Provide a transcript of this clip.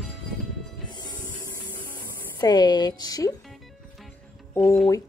7, 8.